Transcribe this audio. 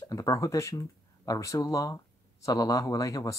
And the prohibition by Rasulullah sallallahu alaihi wasallam.